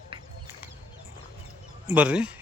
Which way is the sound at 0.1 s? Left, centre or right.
Centre.